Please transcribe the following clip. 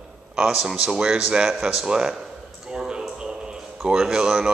Awesome. So where's that festival at? Goreville, Illinois. Goreville, Illinois.